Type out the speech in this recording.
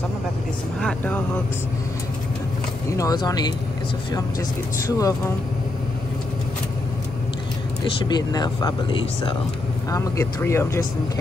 I'm about to get some hot dogs. You know, it's a few. I'm gonna just get two of them. This should be enough, I believe so. I'm gonna get three of them just in case.